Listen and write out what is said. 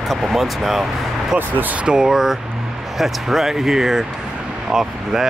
A couple months now. Plus the store that's right here off of that.